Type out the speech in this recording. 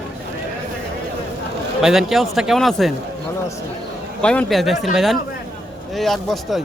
ভাইজান, কি অবস্থা, কেমন আছেন? ভালো আছে। কয় মণ পেঁয়াজ দেখছেন ভাইজান? এই এক বস্তায়।